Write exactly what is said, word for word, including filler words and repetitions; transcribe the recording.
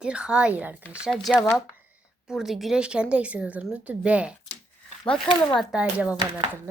Hayır arkadaşlar. Cevap burada güneş kendi ekseni etrafında B. Bakalım hatta cevap anahtarına.